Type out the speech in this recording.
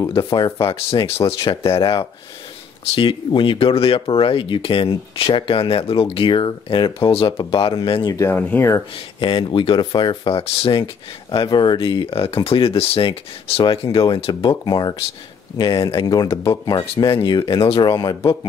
The Firefox Sync, so let's check that out. So when you go to the upper right, you can check on that little gear and it pulls up a bottom menu down here, and we go to Firefox Sync. I've already completed the sync, so I can go into bookmarks, and I can go into the bookmarks menu, and those are all my bookmarks.